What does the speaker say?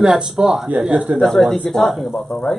In that spot. Yeah, just in that one That's what I think you're spot. talking about though, right?